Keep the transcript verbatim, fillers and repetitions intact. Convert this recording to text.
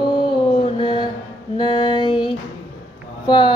ใน